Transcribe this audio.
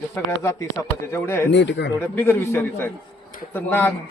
सगळ्या जाती सापाच्या जेवढ्या आहेत नीट काढ. तेवढ्या बिगर विषारीच आहेत. फक्त नाग.